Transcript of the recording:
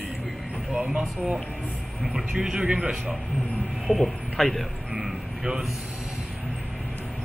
うわ、うまそう。これ90元ぐらいした。ほぼタイだよ。うん。よし。